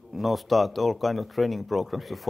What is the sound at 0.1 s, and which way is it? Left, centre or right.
Speech, centre.